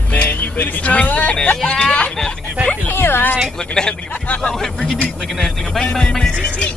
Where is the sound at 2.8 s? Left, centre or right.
Left.